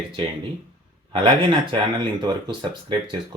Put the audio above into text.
చేయండి. అలాగే నా ఛానల్ ఇంతవరకు సబ్స్క్రైబ్ చేసుకో.